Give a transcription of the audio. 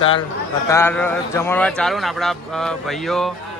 અત્યારે જમણવાર ચાલુ ને આપણા ભાઈઓ.